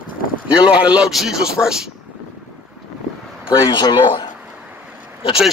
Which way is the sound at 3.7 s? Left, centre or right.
Left.